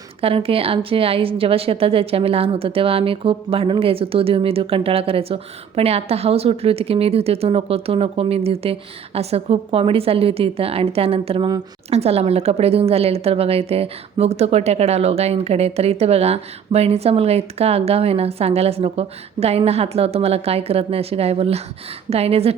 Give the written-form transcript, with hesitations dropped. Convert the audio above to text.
कारण की आमची आई जेव्हा शेतात जायची, आम्ही लहान होतो तेव्हा आम्ही खूप भांडून घ्यायचो, तू देऊ मी देऊ, कंटाळा करायचो. पण आता हाऊस उठली होती की मी धुते, तू नको, तू नको, मी धुते, असं खूप कॉमेडी चालली होती इथं. आणि त्यानंतर मग चला म्हणलं कपडे धुवून झालेले, तर बघा इथे मुक्त कोट्याकडे आलो गायींकडे. तर इथे बघा बहिणीचा मुलगा इतका आगाव आहे ना, सांगायलाच नको. गायींना हात लावतो, मला काय करत नाही अशी गाय बोलला. गायीने झटका.